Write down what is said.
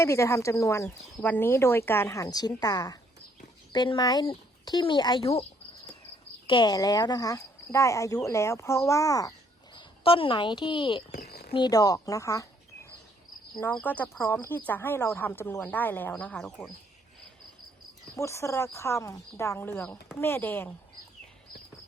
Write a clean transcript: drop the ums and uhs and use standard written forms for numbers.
แม่บีจะทำจำนวนวันนี้โดยการหั่นชิ้นตา เป็นไม้ที่มีอายุ แก่แล้วนะคะ ได้อายุแล้วเพราะว่า ต้นไหนที่ มีดอกนะคะ น้องก็จะพร้อมที่จะให้เราทำจำนวนได้แล้วนะคะทุกคน บุษราคำด่างเหลืองแม่แดง